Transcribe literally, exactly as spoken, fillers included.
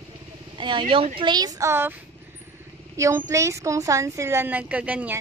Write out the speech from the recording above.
Ayun, yung place of, yung place kung saan sila nagkaganyan.